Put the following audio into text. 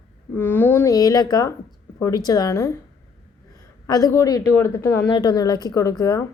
3 ഏലക്ക പൊടിച്ചതാണ്, അതുകൂടി ഇട്ട് കൊടുത്തിട്ട് നന്നായിട്ടൊന്ന് ഇളക്കി കൊടുക്കുക.